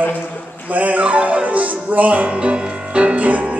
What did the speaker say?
Last run. Give me.